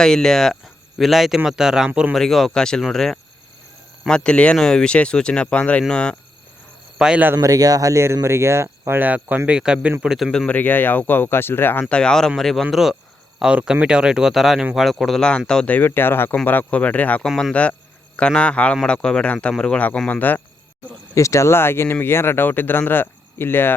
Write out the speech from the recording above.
ಇಲ್ಲಿ ವಿಲಾಯತಿ ಮತ್ತು ರಾಂಪುರ್ ಮರಿಗೂ ಅವಕಾಶ ಇಲ್ಲ ನೋಡ್ರಿ. ಮತ್ತು ಇಲ್ಲಿ ಏನು ವಿಶೇಷ ಸೂಚನೆಪ್ಪ ಅಂದ್ರೆ, ಇನ್ನೂ ಪೈಲಾದ ಮರಿಗೆ, ಹಲ್ಲು ಏರಿದ ಮರಿಗೆ, ಒಳ್ಳೆ ಕೊಂಬಿಗೆ ಕಬ್ಬಿನ ಪುಡಿ ತುಂಬಿದ ಮರಿಗೆ ಯಾವಕ್ಕೂ ಅವಕಾಶ ಇಲ್ಲ ರೀ. ಅಂಥವು ಯಾವಾರ ಮರಿ ಬಂದರೂ ಅವ್ರ ಕಮಿಟಿ ಅವ್ರು ಇಟ್ಕೋತಾರ, ನಿಮ್ಗೆ ಹೊಳ್ಳಿ ಕೊಡೋದಿಲ್ಲ. ಅಂಥವು ದಯವಿಟ್ಟು ಯಾರು ಹಾಕೊಂಬರಕ್ಕೆ ಹೋಗ್ಬೇಡ್ರಿ. ಹಾಕೊಂಬಂದು ಕಣ ಹಾಳು ಮಾಡಕ್ಕೆ ಹೋಗ್ಬೇಡ್ರಿ ಅಂಥ ಮರಿಗಳು ಹಾಕೊಂಬಂದು. ಇಷ್ಟೆಲ್ಲ ಆಗಿ ನಿಮ್ಗೆ ಏನಾರ ಡೌಟ್ ಇದ್ರಂದ್ರೆ ಇಲ್ಲಿ.